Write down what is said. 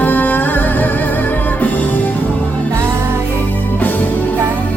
나의.